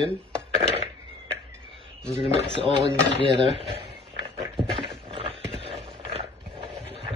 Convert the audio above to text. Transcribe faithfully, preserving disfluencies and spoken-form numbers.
We're going to mix it all in together.